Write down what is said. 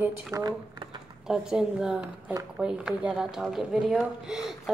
That's in the, like, what you could get at Target video.